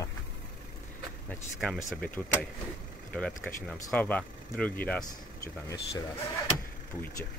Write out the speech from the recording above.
Naciskamy sobie tutaj, roletka się nam schowa, drugi raz, czy tam jeszcze raz pójdzie.